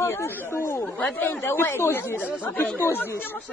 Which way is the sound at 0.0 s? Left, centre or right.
Left.